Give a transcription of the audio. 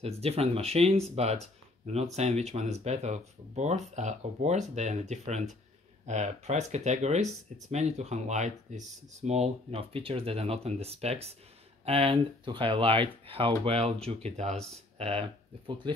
So it's different machines, but I'm not saying which one is better or worse. They're in different price categories. It's mainly to highlight these small, you know, features that are not in the specs, and to highlight how well Juki does the foot.